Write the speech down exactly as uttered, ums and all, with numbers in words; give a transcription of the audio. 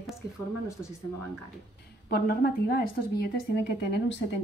Que forman nuestro sistema bancario. Por normativa, estos billetes tienen que tener un setenta.